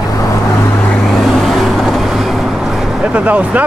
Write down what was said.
Это должна